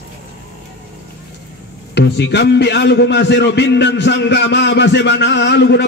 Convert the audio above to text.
To sikambi' aluk masero pindan sangka' mabase bana aluk